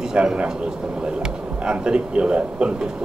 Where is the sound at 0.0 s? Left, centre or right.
Centre.